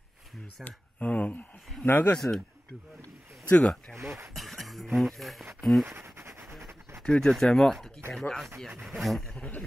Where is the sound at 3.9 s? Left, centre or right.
Right.